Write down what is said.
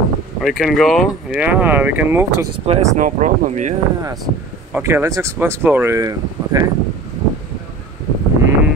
We can go, yeah, we can move to this place, no problem, yes. Okay, let's explore, okay?